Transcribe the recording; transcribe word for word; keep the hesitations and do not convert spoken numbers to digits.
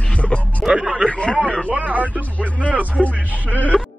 Oh my god, what did I just witness? Holy shit.